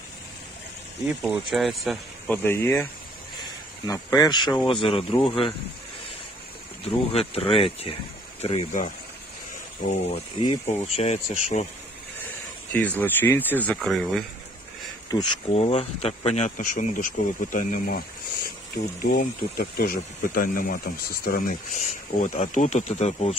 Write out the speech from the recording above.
І, виходить, подає на перше озеро, друге, друге, третє. Три, да. От. І виходить, що ті злочинці закрили. Тут школа, так понятно, що, ну, до школи питань нема. Тут дом, тут так тоже питань нема там со стороны. От, а тут от это.